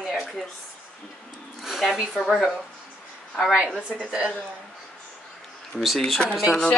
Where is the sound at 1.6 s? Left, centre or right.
Centre.